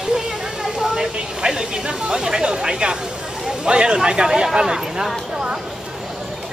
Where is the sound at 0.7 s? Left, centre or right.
Centre.